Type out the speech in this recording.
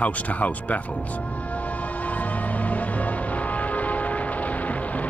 House-to-house battles.